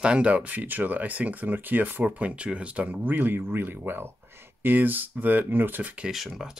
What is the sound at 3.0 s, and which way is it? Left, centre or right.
Speech, right.